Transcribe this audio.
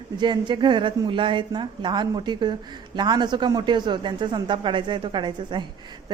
ज्यांच्या घरात मुलं आहेत ना, लहान मोठी, लहान असो का मोठी असो, त्यांचा संताप काढायचा आहे तो काढायचाच आहे.